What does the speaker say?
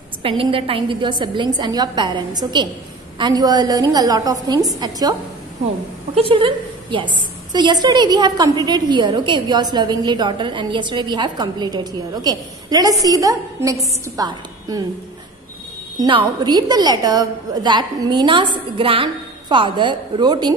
Spending the time with your siblings and your parents, okay? And you are learning a lot of things at your home. Okay, children? Yes. So yesterday we have completed here, okay, yours lovingly daughter, and yesterday we have completed here, okay. Let us see the next part. Now read the letter that Meena's grandfather wrote in.